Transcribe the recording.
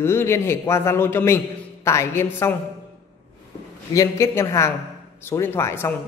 Cứ liên hệ qua Zalo cho mình, tải game xong, liên kết ngân hàng, số điện thoại xong.